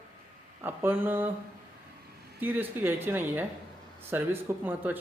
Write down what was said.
आपण ती रिस्क घ्यायची नाही आहे. सर्व्हिस खूप महत्त्वाची.